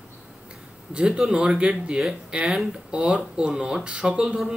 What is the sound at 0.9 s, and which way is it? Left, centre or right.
Speech, centre.